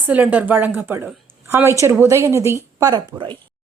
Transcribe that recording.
Cylinder வழங்கப்படும். அமைச்சர் உதயநிதி பரப்புரை.